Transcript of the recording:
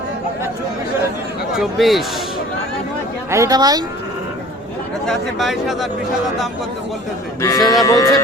24। আর এটা ভাই? 22,000, 20,000 দাম করতে বলতেছে। 20,000 বলছে।